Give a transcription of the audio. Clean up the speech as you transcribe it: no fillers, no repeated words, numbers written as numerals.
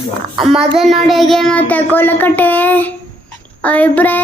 ಮದನಡೆಗೆ ಮತ್ತೆ ಕೋಲಕಟ್ಟೆ ಅವರಿಬ್ಬರೇ.